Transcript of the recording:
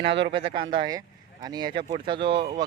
3000 रुपयाचा कांदा आहे आणि याच्या पुढचा जो.